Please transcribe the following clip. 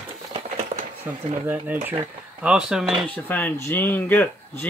Something of that nature. I also managed to find Jenga.